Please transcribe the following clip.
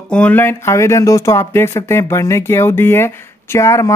Online आवेदन दोस्तों आप देख सकते हैं भरने की अवधि है 4 मार्च।